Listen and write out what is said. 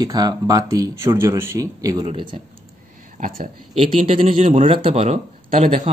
শিখা, বাতি, সূর্যরশ্মি এগুলো রয়েছে। আচ্ছা, এই তিনটা জিনিস যদি মনে রাখতে পারো তাহলে দেখো।